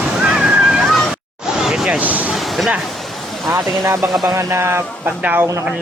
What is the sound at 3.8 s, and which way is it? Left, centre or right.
Speech, right.